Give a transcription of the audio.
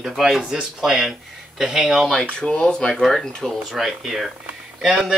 Devised this plan to hang all my tools, my garden tools right here. And